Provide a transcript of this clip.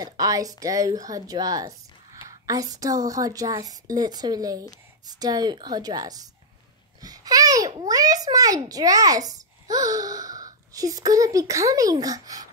I stole her dress. I stole her dress, literally. Stole her dress. Hey, where's my dress? She's gonna be coming.